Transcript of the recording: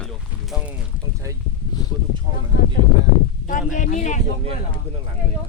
ต้องใช้ยูทูบเบอร์ทุกช่องนะครับที่ยกได้ ตอนเย็นนี่แหละ ยกเนี่ยยกขึ้นข้างหลังเลย